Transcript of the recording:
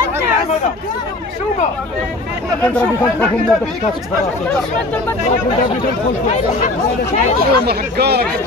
شومه.